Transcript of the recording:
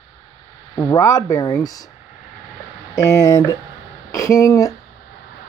Rod bearings and King.